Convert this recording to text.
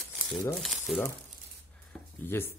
Сюда, сюда. Есть.